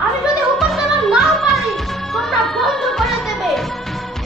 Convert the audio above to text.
আমি যদি হুকুম দেওয়া নাও পারি, তোমরা বন্ধ করে দেবে।